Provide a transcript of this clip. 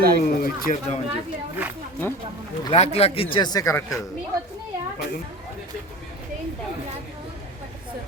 ఇచ్చేద్దామని చెప్పి black lock ఇచ్చేస్తే correct.